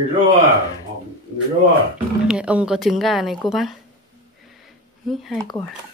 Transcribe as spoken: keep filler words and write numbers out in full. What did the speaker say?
Này, ông có trứng gà này cô bác. Hai quả.